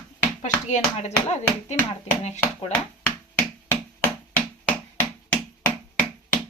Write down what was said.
ಫಸ್ಟ್ಗೆ ಏನು ಮಾಡಿದ್ವಲ್ಲ ಅದೇ ರೀತಿ ಮಾಡ್ತೀವಿ ನೆಕ್ಸ್ಟ್ ಕೂಡ.